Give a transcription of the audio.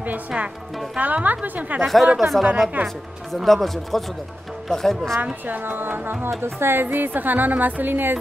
بیشک. سلامت باشین. بخیر و به سلامت باشین، زنده باشین، خوش شدم، بخیر باشین. همچنان. دوستای عزیز، سخنان مسئولین.